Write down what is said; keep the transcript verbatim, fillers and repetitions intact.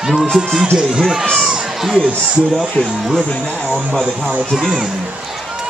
Number six, E J Hicks. He is stood up and driven down by the Comets again.